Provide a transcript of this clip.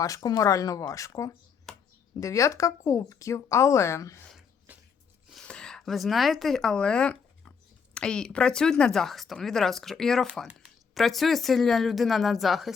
Важко, морально важко. Дев'ятка кубків, але, ви знаєте, але і працюють над захистом, відразу скажу, Ієрофант. Працює сильна людина над захистом.